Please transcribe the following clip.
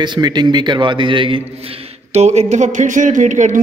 Meeting भी करवा दी जाएगी। तो एक दफ़ा फिर से रिपीट कर दूँ।